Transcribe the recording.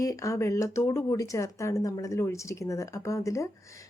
ആ വെള്ളത്തോടു കൂടി ചേർത്താണ് നമ്മളതിൽ ഒഴിച്ചിരിക്കുന്നത്. അപ്പോൾ അതിൽ